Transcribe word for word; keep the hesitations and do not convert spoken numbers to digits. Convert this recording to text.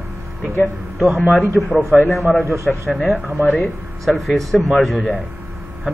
ठीक है। तो हमारी जो प्रोफाइल है, हमारा जो सेक्शन है, हमारे सरफेस से मर्ज हो जाए। हम।